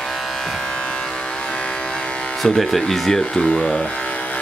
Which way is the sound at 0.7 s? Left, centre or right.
Centre.